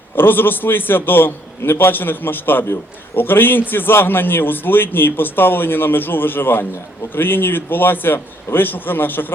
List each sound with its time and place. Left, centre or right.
0.2 s a man's voice: left